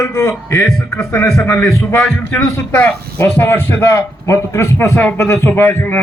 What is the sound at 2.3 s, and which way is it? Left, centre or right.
A man's voice, left.